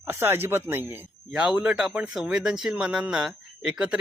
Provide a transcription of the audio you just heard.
असं अजिबात नाही आहे. या उलट आपण संवेदनशील मनांना एकत्र.